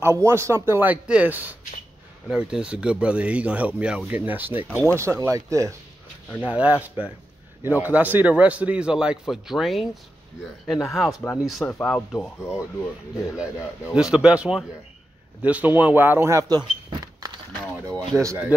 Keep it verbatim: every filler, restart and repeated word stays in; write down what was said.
I want something like this and everything. It's a good brother here. He gonna help me out with getting that snake. I want something like this in that aspect. You know, because I see the rest of these are like for drains Yeah. in the house, but I need something for outdoor. For outdoor, yeah. Like that. That one. This the best one? Yeah. This the one where I don't have to. No, the one this like.